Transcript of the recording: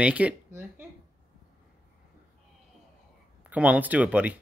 Make it? Come on, let's do it, buddy.